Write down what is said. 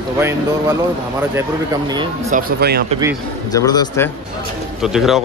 तो भाई इंदौर वालों, हमारा जयपुर भी कम नहीं है, साफ़ सफाई यहाँ पे भी ज़बरदस्त है। तो दिख रहा होगा।